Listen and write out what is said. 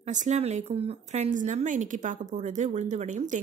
அஸ்ஸலாமு அலைக்கும் ஃப்ரெண்ட்ஸ், நம்ம இன்றைக்கி பார்க்க போகிறது உளுந்து வடையும்.